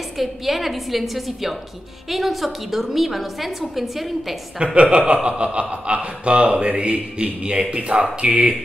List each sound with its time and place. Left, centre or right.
0.2 s a woman's voice: centre
4.7 s a man's voice: right